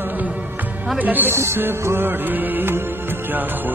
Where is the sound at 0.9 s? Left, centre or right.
Right.